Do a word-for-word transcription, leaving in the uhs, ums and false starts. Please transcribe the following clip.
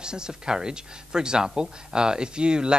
Absence of courage, for example, uh, if you lack